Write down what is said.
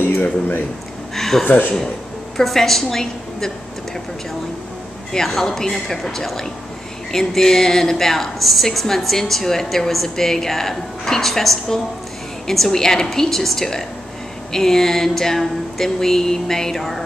You ever made? Professionally? Professionally, the pepper jelly. Yeah, jalapeno pepper jelly. And then about 6 months into it, there was a big peach festival, and so we added peaches to it. And then we made our